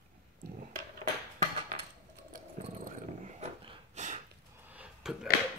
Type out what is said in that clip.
Go ahead and put that up.